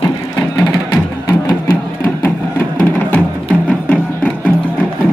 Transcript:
(no speech)